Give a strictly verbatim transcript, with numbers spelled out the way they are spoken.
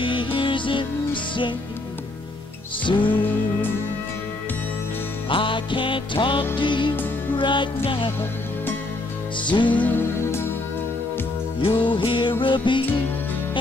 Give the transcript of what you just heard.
Hears him say, Sue, I can't talk to you right now. Soon you'll hear a beat.